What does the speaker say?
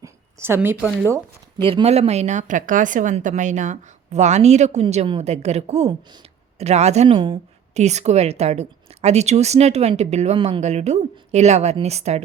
సమీపంలో నిర్మలమైన ప్రకాశవంతమైన వానీర కుంజము దగ్గరకు రాధను తీసుకువెళ్తాడు. అది చూసినటువంటి బిల్వమంగళుడు ఇలా వర్ణిస్తాడు.